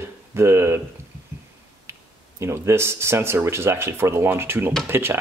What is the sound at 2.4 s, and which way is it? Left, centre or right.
Speech, right.